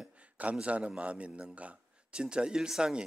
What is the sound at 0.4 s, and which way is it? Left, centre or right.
A man's voice, right.